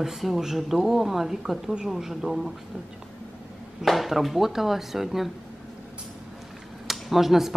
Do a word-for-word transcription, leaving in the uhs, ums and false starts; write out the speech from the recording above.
Все уже дома. Вика тоже уже дома, кстати. Уже отработала сегодня. Можно спать.